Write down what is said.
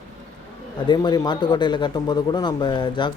அதே மாதிரி மாட்டுக்கொட்டையில் கட்டும்போது கூட நம்ம ஜாக்.